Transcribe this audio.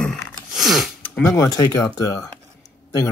I'm not going to take out the thing.